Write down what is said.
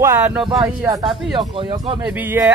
Wa no bahia tapi yoko yoko maybe yeah.